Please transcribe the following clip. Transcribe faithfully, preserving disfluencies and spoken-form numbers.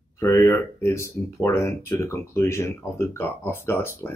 Prayer is important to the conclusion of the God, of God's plan.